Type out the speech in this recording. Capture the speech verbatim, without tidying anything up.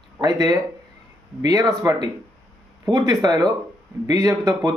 అయితే BRS party పూర్తి స్థాయిలో బీజేపీతో పొత్తు.